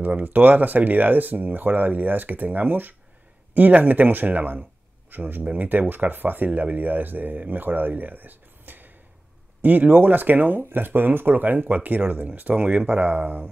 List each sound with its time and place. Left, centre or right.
0.0 s speech: right